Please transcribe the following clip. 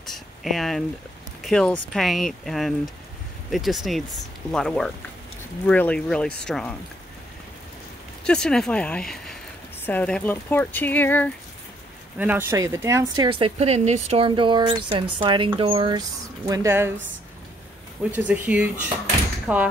and kills paint, and it just needs a lot of work. Really, really strong. Just an FYI. So they have a little porch here. And then I'll show you the downstairs. They put in new storm doors and sliding doors, windows, which is a huge cost.